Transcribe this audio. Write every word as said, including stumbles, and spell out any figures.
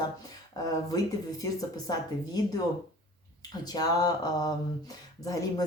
е, вийти в ефір, записати відео. Хоча ем, взагалі ми